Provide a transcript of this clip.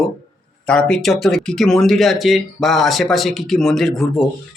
তারাপীঠ চত্বরে কী কী মন্দির আছে বা আশেপাশে কী কী মন্দির ঘুরবো।